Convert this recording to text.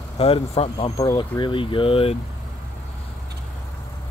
Hood and front bumper look really good.